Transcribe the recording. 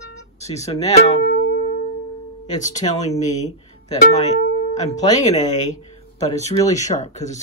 See, so now it's telling me that I'm playing an A, but it's really sharp because it's